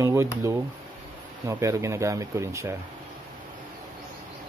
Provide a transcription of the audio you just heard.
Yung wood glue, no, pero ginagamit ko rin siya.